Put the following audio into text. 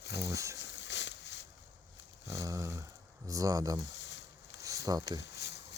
Ось. Задом стати.